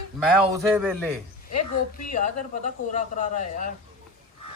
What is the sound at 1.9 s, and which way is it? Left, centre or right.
Speech, left.